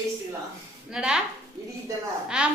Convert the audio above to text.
என்னடா? ஆ.